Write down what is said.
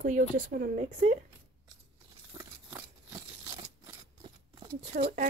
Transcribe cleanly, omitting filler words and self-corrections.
You'll just want to mix it until it